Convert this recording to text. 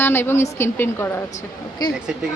এবং screen print করা আছে। ওকে। এক সাইড থেকে।